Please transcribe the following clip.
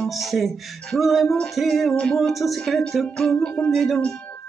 Je voudrais monter en motocyclette pour me promener dans.